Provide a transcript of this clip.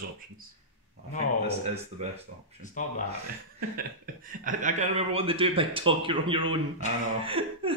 Options. I think this is the best option. Stop that. I can't remember what they do at Big Talk. You're on your own. I know.